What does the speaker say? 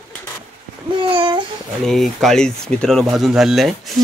आणि काळीज मित्रांनो भाजून झालेलं आहे.